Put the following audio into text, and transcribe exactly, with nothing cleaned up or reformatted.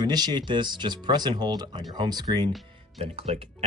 To initiate this, just press and hold on your home screen, then click